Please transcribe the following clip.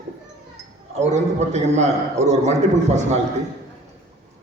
அவர் வந்து பார்த்தீங்கன்னா அவர் ஒரு மல்டிபிள் பர்சனாலிட்டி.